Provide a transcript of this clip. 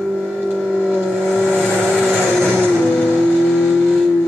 (no speech)